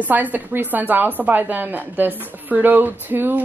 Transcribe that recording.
Besides the Capri Suns, I also buy them this Fruto 2